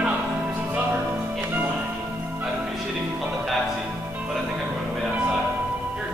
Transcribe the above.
Out for some supper, if you want any. I'd appreciate it if you called the taxi, but I think I'm going to wait outside. You're